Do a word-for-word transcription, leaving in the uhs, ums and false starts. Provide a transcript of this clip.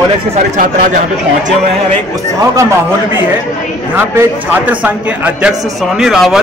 College के सारे छात्र आज यहाँ पे पहुंचे हुए हैं और एक उत्साह का माहौल भी है। यहाँ पे छात्र संघ के अध्यक्ष सोनी रावत।